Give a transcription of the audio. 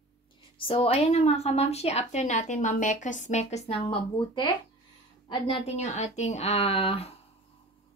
So, ayan na mga kamamshi, after natin mamekos-mekos ng mabuti, add natin yung ating